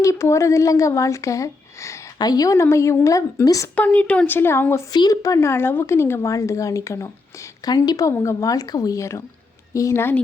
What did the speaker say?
போகிறது இல்லைங்க வாழ்க்கை. ஐயோ நம்ம இவங்கள மிஸ் பண்ணிட்டோம்னு சொல்லி அவங்க ஃபீல் பண்ண அளவுக்கு நீங்கள் வாழ்ந்து காணிக்கணும். கண்டிப்பாக உங்கள் வாழ்க்கை உயரும். ஏன்னா.